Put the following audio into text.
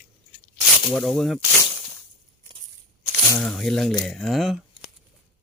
อวดออกเบิ่งครับ อ้าวเห็นลังแหล่อ้าว